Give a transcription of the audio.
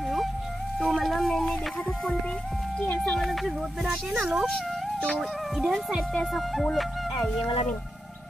तो मतलब मैंने देखा था फोन पे कि ऐसा मतलब जो रोड बनाते हैं ना लोग, तो इधर साइड पे ऐसा होल है, ये वाला नहीं।